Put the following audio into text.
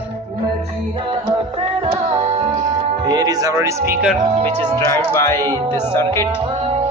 Here is our speaker, which is driven by this circuit.